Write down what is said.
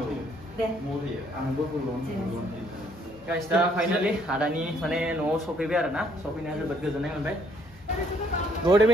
दे। Guys, दा finally आदानि माने न'आव सफैबाय आरो ना, सफैनाया जोबोद गोजोननाय मोनबाय। Good.